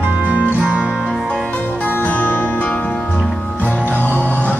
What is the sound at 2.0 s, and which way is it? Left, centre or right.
Music, left.